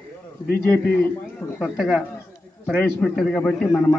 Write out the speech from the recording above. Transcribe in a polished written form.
BJP ఇప్పుడు కొత్తగా ప్రవేశపెట్టారు కాబట్టి మన.